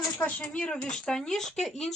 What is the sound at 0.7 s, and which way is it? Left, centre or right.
Speech, centre.